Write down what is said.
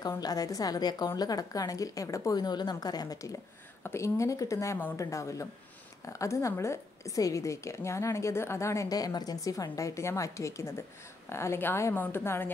അക്കൗണ്ടിൽ, അതായത് സാലറി അക്കൗണ്ടിൽ കിടക്കുകയാണെങ്കിൽ എവിടെ പോയിന്ന് പോലും നമുക്കറിയാൻ പറ്റില്ല. അപ്പോൾ ഇങ്ങനെ കിട്ടുന്ന എമൗണ്ട് ഉണ്ടാവുമല്ലോ, അത് നമ്മൾ സേവ് ചെയ്ത് വയ്ക്കുക. ഞാനാണെങ്കിൽ അതാണ് എന്റെ എമർജൻസി ഫണ്ടായിട്ട് ഞാൻ മാറ്റി വയ്ക്കുന്നത്. അല്ലെങ്കിൽ ആ എമൗണ്ടിൽ നിന്നാണ്.